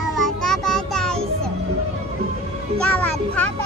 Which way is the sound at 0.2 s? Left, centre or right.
Centre.